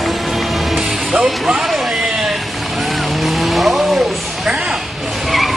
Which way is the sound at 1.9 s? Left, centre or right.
Centre.